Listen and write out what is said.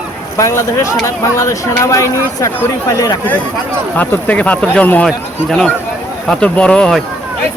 বাংলাদেশ সেনাবাহিনী চাকরি ফাইলে রাখি দিবে। পাথর থেকে পাথর জন্ম হয় জানো, পাথর বড় হয়।